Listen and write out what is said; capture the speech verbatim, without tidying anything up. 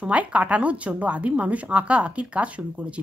সময় কাটানোর জন্য আদিম মানুষ আঁকা আঁকির কাজ শুরু করেছিল।